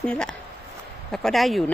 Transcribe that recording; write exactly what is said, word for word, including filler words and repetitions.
นี่แหละ แล้วก็ได้อยู่นะ